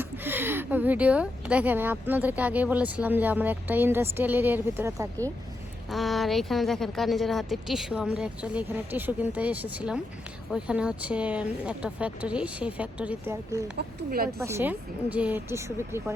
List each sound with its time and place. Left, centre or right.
0.0 s speech: centre
13.7 s speech: right
14.3 s speech: centre